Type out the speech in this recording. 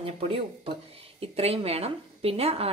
മഞ്ഞപ്പൊടി, ഉപ്പ്, ഇത്രയും വേണം. പിന്നെ